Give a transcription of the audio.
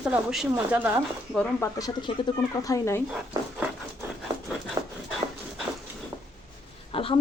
তাহলে অবশ্যই মজাদার, গরম ভাতের সাথে খেতে তো কোনো কথাই নাই।